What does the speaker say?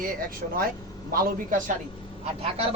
109 Malabika sari. আর ঢাকার।